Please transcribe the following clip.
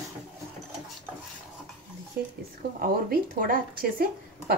देखिए इसको और भी थोड़ा अच्छे से।